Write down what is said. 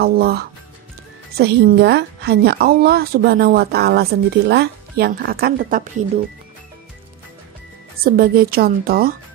Allah. Sehingga hanya Allah Subhanahu wa Ta'ala sendirilah yang akan tetap hidup. Sebagai contoh,